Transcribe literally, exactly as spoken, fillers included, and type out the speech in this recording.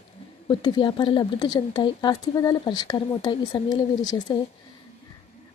వృత్తి వ్యాపారాలు అభివృద్ధి చెందుతాయి. ఆస్తి వివాదాలు పరిష్కారం అవుతాయి. ఈ సమయంలో వీరు చేసే.